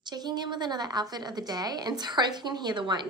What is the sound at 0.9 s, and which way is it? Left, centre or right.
Speech, right.